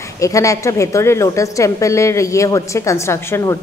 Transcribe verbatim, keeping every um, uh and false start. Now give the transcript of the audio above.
এখানে একটা ভেতরে লোটাস টেম্পলের ইয়ে হচ্ছে, কনস্ট্রাকশন হচ্ছে।